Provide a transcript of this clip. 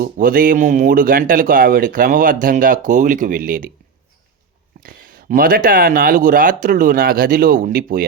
ఉదయము 3 గంటలకు ఆవిడ క్రమబద్ధంగా కోవిలికి వెళ్ళేది. మొదట 4 రాత్రులు నా గదిలో ఉండిపోయారు.